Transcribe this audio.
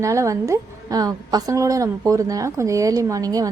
அதனால் வந்து பசங்களோட நம்ம போகிறதுனால கொஞ்சம் ஏர்லி மார்னிங்கே.